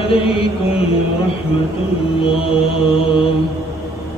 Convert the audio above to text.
عليكم ورحمة الله.